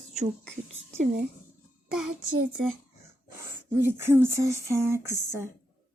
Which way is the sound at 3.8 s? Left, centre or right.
Centre.